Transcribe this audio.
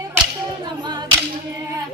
Katılamadım.